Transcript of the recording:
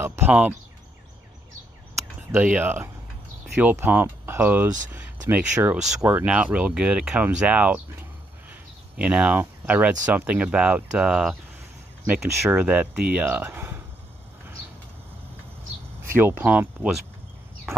Pump, the fuel pump hose to make sure it was squirting out real good. It comes out, you know. I read something about making sure that the fuel pump was